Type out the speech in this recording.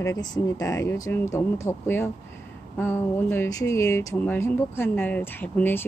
바라겠습니다. 요즘 너무 덥고요. 오늘 휴일 정말 행복한 날 잘 보내시고.